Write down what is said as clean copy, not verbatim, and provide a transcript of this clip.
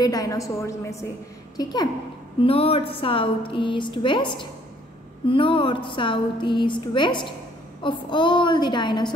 Dinosaurs में से, ठीक है। North south east west, north south east west of all the dinosaurs.